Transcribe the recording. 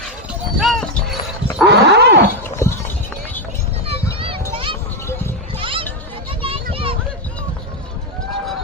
ఆహా!